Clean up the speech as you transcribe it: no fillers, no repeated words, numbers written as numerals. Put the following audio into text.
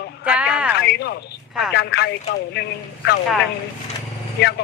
จ้า อาจารย์ไข่เนาะ ค่ะ อาจารย์ไข่ 91 91 ยัง